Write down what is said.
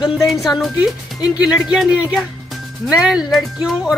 गंदे इंसानों की, इनकी लड़कियां नहीं है क्या? मैं लड़कियों और